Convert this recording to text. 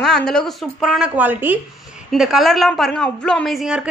அந்தளவுக்கு சூப்பரான குவாலிட்டி. இந்த கலர்லாம் பாருங்கள், அவ்வளோ அமேசிங்காக இருக்குது.